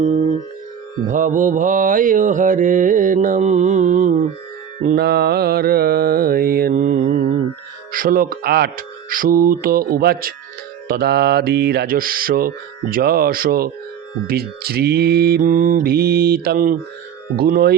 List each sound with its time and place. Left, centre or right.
0.0 s music: right
1.0 s mantra: right